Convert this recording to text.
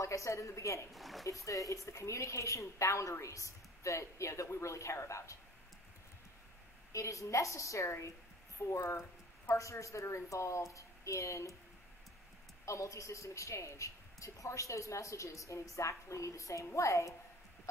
Like I said in the beginning, it's the communication boundaries that, that we really care about. It is necessary for parsers that are involved in a multisystem exchange to parse those messages in exactly the same way.